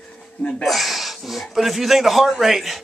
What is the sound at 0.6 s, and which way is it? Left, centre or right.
A man's voice, centre.